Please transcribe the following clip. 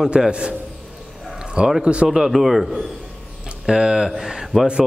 Acontece? A hora que o soldador vai soldar.